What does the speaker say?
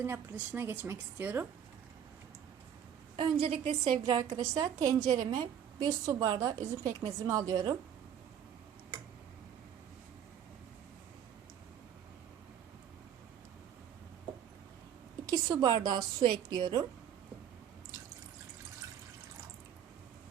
Yapılışına geçmek istiyorum. Öncelikle sevgili arkadaşlar, tencereme bir su bardağı üzüm pekmezimi alıyorum. 2 su bardağı su ekliyorum.